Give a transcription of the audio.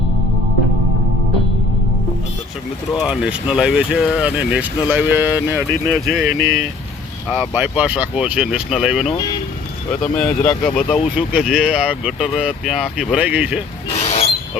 દર્શક મિત્રો, આ નેશનલ હાઈવે છે અને નેશનલ હાઈવેને અડીને છે એની આ બાયપાસ આખો છે નેશનલ હાઈવેનો. હવે તમે જરાક બતાવું છું કે જે આ ગટર ત્યાં આખી ભરાઈ ગઈ છે.